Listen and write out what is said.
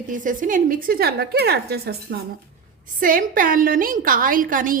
తీసేసి నేను మిక్సీ జార్లోకి యాడ్ చేసేస్తున్నాను. సేమ్ ప్యాన్లోనే ఇంకా ఆయిల్ కానీ